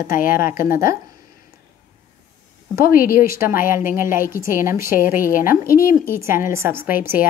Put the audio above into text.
തയ്യാറാക്കുന്നത്. അപ്പോൾ വീഡിയോ ഇഷ്ടമായാൽ നിങ്ങൾ ലൈക്ക് ചെയ്യണം, ഷെയർ ചെയ്യണം. ഇനിയും ഈ ചാനൽ സബ്സ്ക്രൈബ് ചെയ്യാൻ.